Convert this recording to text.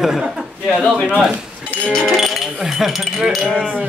Yeah, that'll be nice.